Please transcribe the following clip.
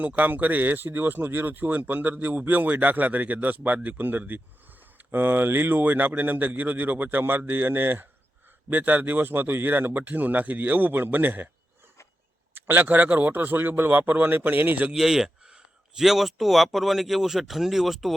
કામ કરી 80 દિવસનું જીરું થયું હોય ને 15 દી ઊભી હોય, દાખલા તરીકે 10-12 દી 15 દી લીલું હોય ને આપણે એમ થાય 0-0-50 મારી દઈએ અને 2-4 દિવસમાં તો જીરાને બઠ્ઠીનું નાખી દઈએ, એવું પણ બને છે. એટલે ખરેખર વોટર સોલ્યુબલ વાપરવાની, પણ એની જગ્યાએ જે વસ્તુ વાપરવાની કેવું છે, ઠંડી વસ્તુ.